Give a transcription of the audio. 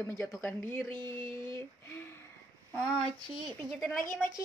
Menjatuhkan diri. Mochi, pijitin lagi Mochi.